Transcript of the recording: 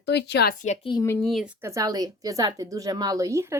Той час, який мені сказали в'язати дуже мало іграшок,